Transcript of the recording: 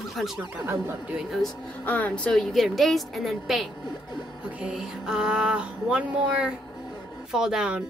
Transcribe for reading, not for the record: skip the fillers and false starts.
Punch knockout. I love doing those. So you get him dazed and then bang. Okay, one more fall down.